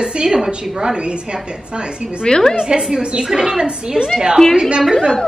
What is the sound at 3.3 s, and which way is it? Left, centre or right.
Speech, centre.